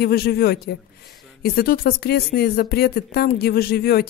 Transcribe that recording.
Вы живете. Издадут воскресные запреты там, где вы живете.